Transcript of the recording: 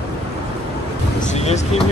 So you guys came here.